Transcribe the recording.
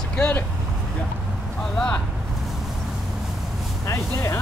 Good. Yeah. All right. Nice day, huh?